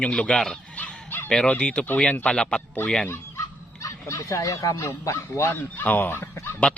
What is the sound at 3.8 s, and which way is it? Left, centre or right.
Speech, left.